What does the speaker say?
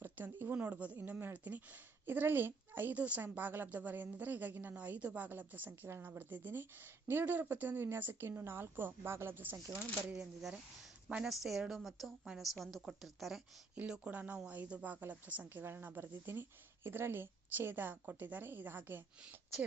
ಪ್ರತಿಯೊಂದು ಇವು ನೋಡ್ಬೋದು. ಇನ್ನೊಮ್ಮೆ ಹೇಳ್ತೀನಿ, ಇದರಲ್ಲಿ 5 ಭಾಗಲಬ್ಧ ಬರೆಯಂದಿದ್ದಾರೆ. ಹೀಗಾಗಿ ನಾನು 5 ಭಾಗಲಬ್ಧ ಸಂಖ್ಯೆಗಳನ್ನ ಬರೆದಿದ್ದೀನಿ. ನೀಡಿರೋ ಪ್ರತಿಯೊಂದು ವಿನ್ಯಾಸಕ್ಕೆ ಇನ್ನು 4 ಭಾಗಲಬ್ಧ ಸಂಖ್ಯೆಗಳನ್ನು ಬರೀರಿ ಎಂದಿದ್ದಾರೆ. -2 ಮತ್ತು -1 ಕೊಟ್ಟಿರ್ತಾರೆ. ಇಲ್ಲೂ ಕೂಡ ನಾವು 5 ಭಾಗಲಬ್ಧ ಸಂಖ್ಯೆಗಳನ್ನ ಬರೆದಿದ್ದೀನಿ. ಇದರಲ್ಲಿ ಛೇದ ಕೊಟ್ಟಿದ್ದಾರೆ, ಇದು ಹಾಗೆ ಛೇದ.